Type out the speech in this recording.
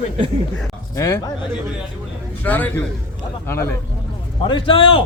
ആണല്ലേ? പടം ഇഷ്ടായോ?